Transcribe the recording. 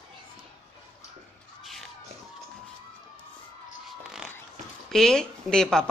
P de papá.